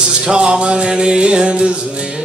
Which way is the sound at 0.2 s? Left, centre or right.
Centre.